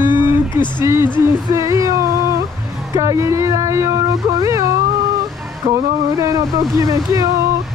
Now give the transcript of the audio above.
美しい人生よ、限りない喜びよ、この胸のときめきよ。